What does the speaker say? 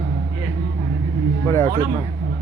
บ่ได้เอาชุดมา